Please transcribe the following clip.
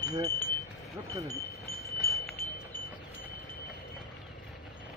Ne? Yok.